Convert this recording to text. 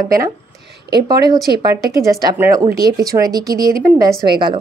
লাগবে না। এরপরে হচ্ছে এই পার্টটাকে জাস্ট আপনারা উল্টিয়ে পেছনের দিকে দিয়ে দিবেন, ব্যাস হয়ে গেল।